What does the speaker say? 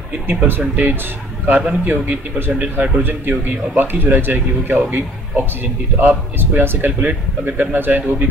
इतनी percentage carbon की होगी, इतनी परसेंटेज हाइड्रोजन की होगी और बाकी जो रह जाएगी वो क्या होगी, ऑक्सीजन की। तो आप इसको यहाँ से कैलकुलेट अगर करना चाहें तो वो भी।